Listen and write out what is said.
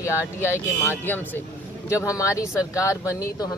RTI के माध्यम से जब हमारी सरकार बनी तो हम।